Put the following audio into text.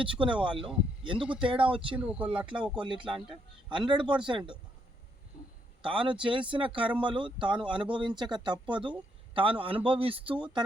ఇచ్చుకునే వాళ్ళు ఎందుకు తేడా వచ్చిండ్రు, ఒకళ్ళు అట్లా ఒకళ్ళు ఇట్లా అంటే 100% తాను చేసిన కర్మలు తాను అనుభవించక తప్పదు. తాను అనుభవిస్తూ తన.